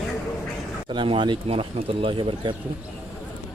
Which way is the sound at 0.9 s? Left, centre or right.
Right.